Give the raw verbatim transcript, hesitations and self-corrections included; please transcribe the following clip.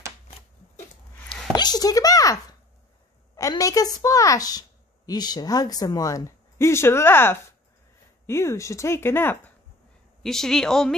You should take a bath and make a splash. You should hug someone. You should laugh. You should take a nap. You should eat old meat.